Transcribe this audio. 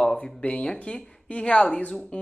Love bem aqui e realizo